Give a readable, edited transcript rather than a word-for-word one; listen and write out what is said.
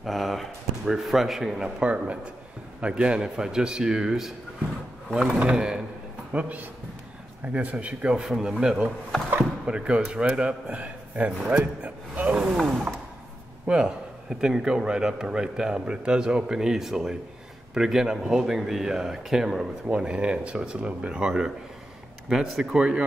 refreshing an apartment. Again, if I just use one hand, whoops, I guess I should go from the middle, but it goes right up and right up. Oh, well, it didn't go right up and right down, but it does open easily. But again, I'm holding the camera with one hand, so it's a little bit harder. That's the courtyard.